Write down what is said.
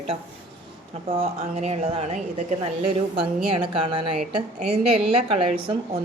കേട്ടോ. അപ്പോൾ അങ്ങനെയുള്ളതാണ്. ഇതൊക്കെ നല്ലൊരു ഭംഗിയാണ് കാണാനായിട്ട്. ഇതിന്റെ എല്ലാ കളേഴ്സും.